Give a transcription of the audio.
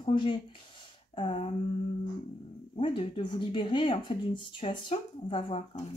Projet, ouais, de vous libérer en fait d'une situation. On va voir quand même.